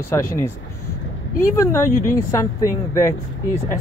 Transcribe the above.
Conversation is, even though you're doing something that is